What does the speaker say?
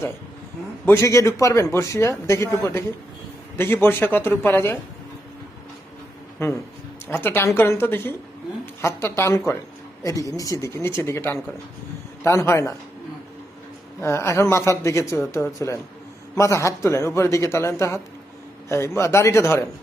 বসে গিয়ে ঢুক পারবেন? বসিয়া দেখি একটু, দেখি দেখি বসে কতটুকু পারা যায়। হাতটা টান করেন তো দেখি, হাতটা টান করেন এদিকে, নিচের দিকে, নিচের দিকে টান করেন। টান হয় না। হ্যাঁ, এখন মাথার দিকে তুলেন, মাথা হাত তুলেন, উপরের দিকে তোলেন তো হাত, এই দাড়িটা ধরেন।